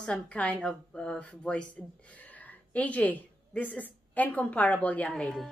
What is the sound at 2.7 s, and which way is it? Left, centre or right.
A woman's voice, left.